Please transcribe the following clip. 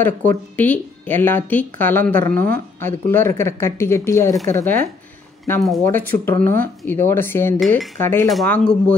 கொட்டி எல்லாத்தையும் கலந்துடணும். அதுக்குள்ளே இருக்கிற கட்டி கட்டியாக இருக்கிறத நம்ம உடச்சுட்றணும். இதோடு சேர்ந்து கடையில் வாங்கும்போது.